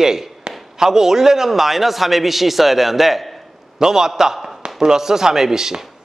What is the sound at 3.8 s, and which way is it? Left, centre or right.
A man's voice, centre.